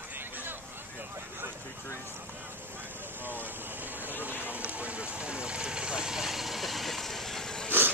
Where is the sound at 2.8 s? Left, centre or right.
Right.